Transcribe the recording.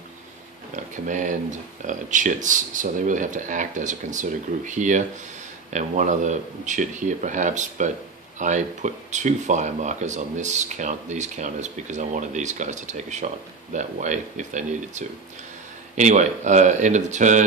command chits, so they really have to act as a concerted group here, and one other chit here perhaps, but I put 2 fire markers on these counters because I wanted these guys to take a shot that way if they needed to. Anyway, end of the turn.